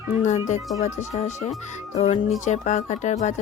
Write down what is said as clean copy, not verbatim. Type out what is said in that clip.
দেখো বাতাসা আসে। তো নিচের পাখাটার বাতাস।